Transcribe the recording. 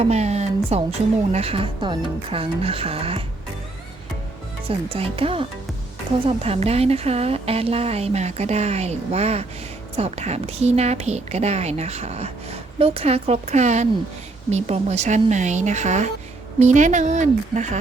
ระมาณ 2 ชั่วโมงนะคะ ต่อ 1 ครั้งนะคะ สนใจก็ โทรสอบถามได้นะคะ add ไลน์มาก็ได้หรือว่าสอบถามที่หน้าเพจก็ได้นะคะ ลูกค้าครบครัน มีโปรโมชั่นไหมนะคะ มีแน่นอนนะคะ